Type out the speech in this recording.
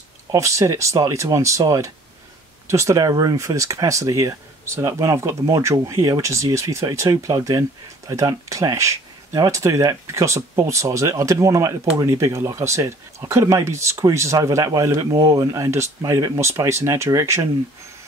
Offset it slightly to one side, just to allow room for this capacitor here, so that when I've got the module here, which is the ESP32 plugged in, they don't clash. Now I had to do that because of board size. I didn't want to make the board any bigger, like I said. I could have maybe squeezed this over that way a little bit more and just made a bit more space in that direction.